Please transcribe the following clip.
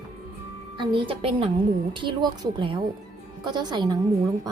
อันนี้จะเป็นหนังหมูที่ลวกสุกแล้ว ก็จะใส่หนังหมูลงไป